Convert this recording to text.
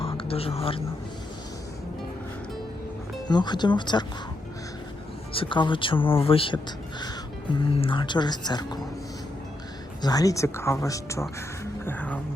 Так, дуже гарно. Ну, ходімо в церкву. Цікаво, чому вихід через церкву. Взагалі цікаво, що